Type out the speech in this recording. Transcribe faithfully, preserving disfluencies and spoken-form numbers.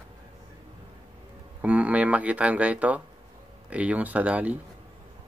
Kung may makita kayong ganito, eh yung Sadali.